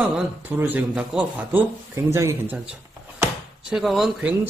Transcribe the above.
채광은 불을 지금 다 꺼봐도 굉장히 괜찮죠. 채광은 굉장히.